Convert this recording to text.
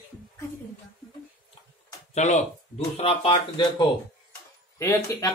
चलो दूसरा पार्ट देखो। एक।